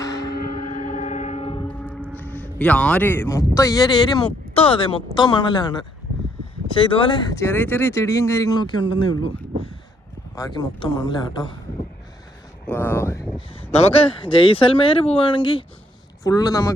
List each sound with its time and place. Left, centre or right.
0.0 s civil defense siren: centre
0.4 s train: left
1.6 s a sound: centre
2.1 s speech: centre
10.3 s speech: centre
12.6 s speech: centre